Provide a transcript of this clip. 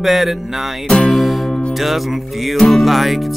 Bed at night. It doesn't feel like it's